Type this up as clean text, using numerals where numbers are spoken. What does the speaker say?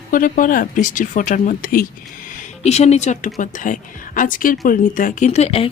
করে পড়া বৃষ্টির ফোঁটার মধ্যেই। ঈশানী চট্টোপাধ্যায় আজকের পরিণীতা, কিন্তু এক